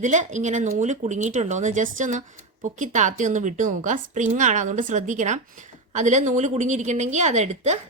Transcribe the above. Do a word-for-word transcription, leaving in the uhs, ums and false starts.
ഇതിൽ ഇങ്ങനെ നൂല് കുടുങ്ങിയിട്ടുണ്ടോ എന്ന് ജസ്റ്റ് ഒന്ന് പൊക്കി താത്തി ഒന്ന് വിട്ടു നോക്കുക. സ്പ്രിങ് ആണ്, അതുകൊണ്ട് ശ്രദ്ധിക്കണം. അതിൽ നൂല് കുടുങ്ങിയിരിക്കണമെങ്കിൽ അതെടുത്ത്.